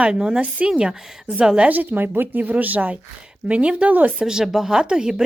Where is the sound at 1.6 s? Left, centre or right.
Right.